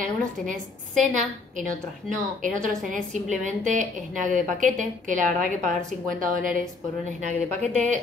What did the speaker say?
En algunos tenés cena, en otros no. En otros tenés simplemente snack de paquete, que la verdad que pagar $50 por un snack de paquete